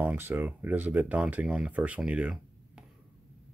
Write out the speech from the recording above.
So it is a bit daunting on the first one you do.